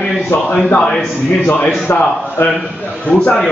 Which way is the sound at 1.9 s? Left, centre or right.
Left.